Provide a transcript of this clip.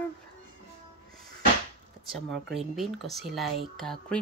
Put some more green bean because he like green.